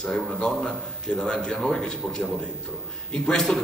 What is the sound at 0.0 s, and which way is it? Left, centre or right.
A man's voice, centre.